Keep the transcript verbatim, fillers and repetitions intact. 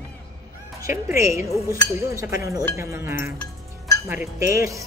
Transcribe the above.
Siyempre, inuubos ko yun sa panonood ng mga marites.